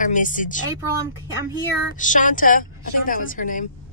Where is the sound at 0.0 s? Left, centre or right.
Left.